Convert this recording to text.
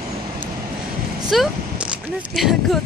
So, I'm just gonna go.